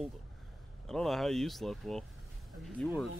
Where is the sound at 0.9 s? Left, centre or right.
Centre.